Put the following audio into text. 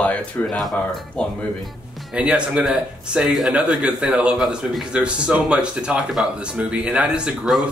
Like a 2.5 hour long movie. And yes, I'm going to say another good thing that I love about this movie, because there's so much to talk about this movie, and that is the growth